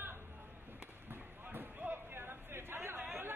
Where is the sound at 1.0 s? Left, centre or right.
Right.